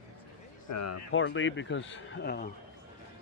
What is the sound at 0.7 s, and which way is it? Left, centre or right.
Speech, left.